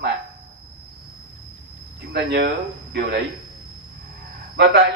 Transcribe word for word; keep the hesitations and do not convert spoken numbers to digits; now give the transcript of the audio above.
Mạc. Chúng ta nhớ điều đấy. Và tại